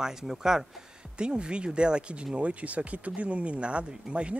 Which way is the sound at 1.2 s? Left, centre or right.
Right.